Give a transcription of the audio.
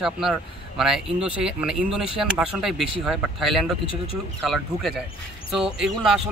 আপনার মানে ইন্দোনেশিয়ান ভার্সনটাই বেশি হয়, বাট থাইল্যান্ডও কিছু কিছু কালার ঢুকে যায়। সো এগুলো আসলে।